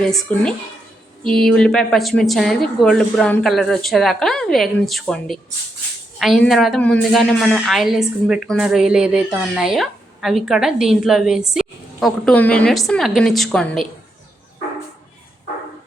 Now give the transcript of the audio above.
వేసుకుని ఈ ఉల్లిపాయ పచ్చిమిర్చి అనేది gold brown colour వచ్చేదాకా వేగనిచ్చుకోండి. అయిన తర్వాత ముందుగానే మనం ఆయిల్ వేసుకుని పెట్టుకున్న రొయ్యలు ఏదైతే ఉన్నాయో అవి కూడా దీంట్లో వేసి ఒక 2 మినిట్స్ మగ్గనిచ్చుకోండి.